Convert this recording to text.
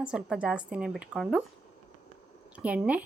ಸ್ವಲ್ಪ ಜಾಸ್ತಿನೇ ಬಿಟ್ಕೊಂಡು ಎಣ್ಣೆ.